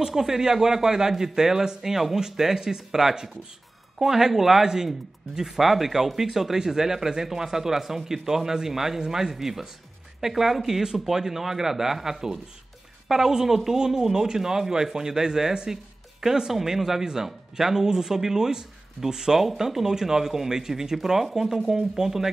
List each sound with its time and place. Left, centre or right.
0.1 s speech: centre
5.7 s speech: centre